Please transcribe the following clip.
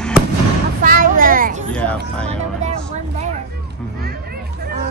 A fireworks. Yeah, fireworks. One over there, one there.